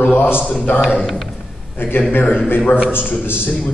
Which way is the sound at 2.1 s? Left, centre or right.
Left.